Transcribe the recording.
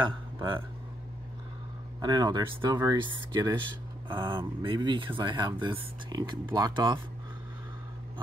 But I don't know, they're still very skittish. Maybe because I have this tank blocked off.